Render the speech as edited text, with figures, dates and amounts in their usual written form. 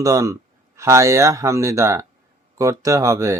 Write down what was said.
হায়া হামনিদা করতে হবে।